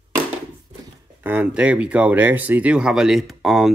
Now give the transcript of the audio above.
And there we go there. So you do have a lip on